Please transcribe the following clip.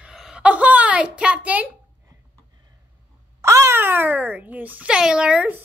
Ahoy, Captain! Arr, you sailors!